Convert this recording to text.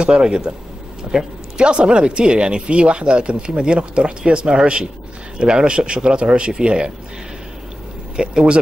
صغيرة جدا، okay. في أصغر منها بكتير، يعني في واحدة كان في مدينة كنت رحت فيها اسمها هيرشي، اللي بيعملوا شوكولاتة هيرشي فيها يعني. Okay. It was a